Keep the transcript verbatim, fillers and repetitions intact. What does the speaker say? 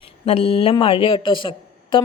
നല്ല മഴ കേട്ടോ, ശക്തമായ.